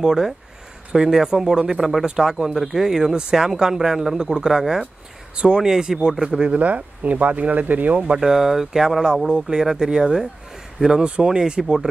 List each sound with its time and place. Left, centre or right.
0.0 s speech: centre
5.3 s speech: right
6.5 s speech: right
8.2 s speech: centre